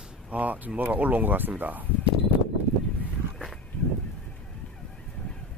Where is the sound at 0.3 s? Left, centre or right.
Right.